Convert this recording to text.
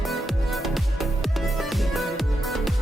(no speech)